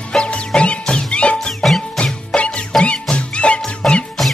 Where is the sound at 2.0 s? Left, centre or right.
Centre.